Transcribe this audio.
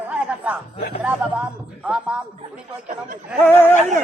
வாயை கட்டுறான். திராபவாம், ஆமாம், துணி துவைக்கணும். ஏய், ஏய், ஏய், இரு.